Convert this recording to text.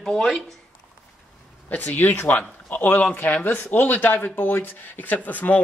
Boyd. That's a huge one. Oil on canvas. All the David Boyds, except for small